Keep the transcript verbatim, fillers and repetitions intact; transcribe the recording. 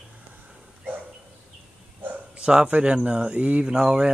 Soffit and the eave and all that.